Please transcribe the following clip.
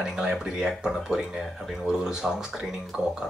நீங்களாம் எப்படி ரியாக்ட் பண்ண போகிறீங்க அப்படின்னு ஒரு ஒரு சாங் ஸ்க்ரீனிங்க்கும் உட்காந்து.